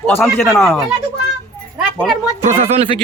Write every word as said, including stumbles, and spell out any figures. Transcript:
অশান্তি যাতে না হয়। প্রশাসন এসে কি?